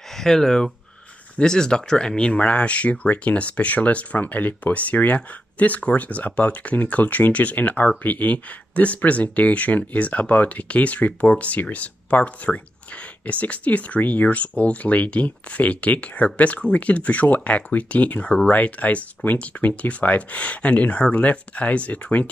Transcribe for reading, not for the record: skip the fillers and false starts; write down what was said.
Hello, this is Dr. Amin Marashi, retina specialist from Aleppo, Syria. This course is about clinical changes in RPE. This presentation is about a case report series, part 3. A 63 years old lady, phakic, her best corrected visual acuity in her right eye is 20/25 and in her left eye is